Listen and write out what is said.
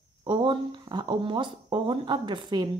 Almost all of the film.